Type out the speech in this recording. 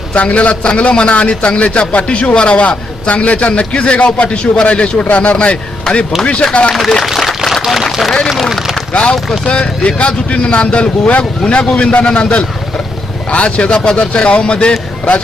चांगल्याला चांगलं म्हणा आणि चांगल्याच्या पाठीशी उभा राहा. चांगल्याच्या नक्कीच हे गाव पाठीशी उभा राहिल्याशिवाय राहणार नाही. आणि भविष्य काळामध्ये आपण सगळ्यांनी मिळून गाव कसं एका जुटीनं नांदल, गुन्ह्या गोविंदानं नांदल. आज शेजापाजारच्या गावामध्ये.